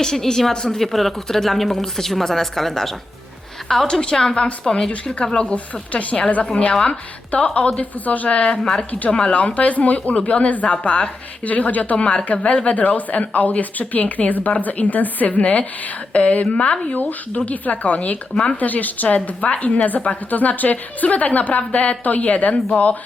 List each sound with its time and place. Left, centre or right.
0.0 s speech: centre
0.8 s speech: centre
5.2 s speech: left
5.9 s a woman's voice: left